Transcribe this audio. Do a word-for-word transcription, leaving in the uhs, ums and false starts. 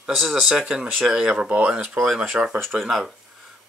This is the second machete I ever bought, and it's probably my sharpest right now.